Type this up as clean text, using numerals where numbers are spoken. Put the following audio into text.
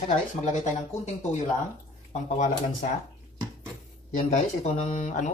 Guys, maglagay tayo ng kunting toyo lang, pangpawala lansa. Yan guys, ito ng ano,